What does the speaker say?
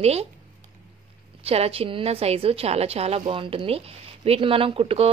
చాలా చిన్న సైజు, చాలా చాలా బాగుంటుంది. వీటిని మనం కుట్టుకో.